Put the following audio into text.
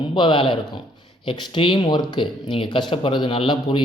ரொம்ப வேலை இருக்கும், எக்ஸ்ட்ரீம் ஒர்க்கு. நீங்கள் கஷ்டப்படுறது நல்லா புரியுது.